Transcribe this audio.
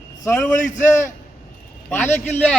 चळवळीचे बालेकिल्ले.